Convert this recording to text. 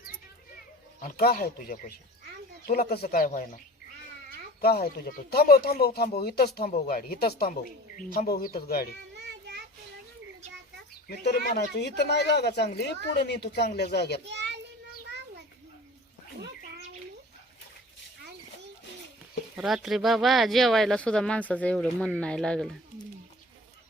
आणि का आहे तुझ्यापाशी? तुला कसं काय व्हायना? का आहे तुझ्यापाशी? थांबव, थांबव, थांबव, इथंच थांबव गाडी, इथंच थांबव, थांबव इथंच गाडी. मी तरी म्हणायचो इथं नाही जागा चांगली, पुढे नाही तू चांगल्या जाग्यात. रात्री बाबा जेवायला सुद्धा माणसाचं एवढं मन नाही लागलं.